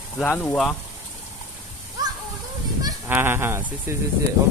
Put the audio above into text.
子涵5啊。哈哈哈，谢谢谢谢。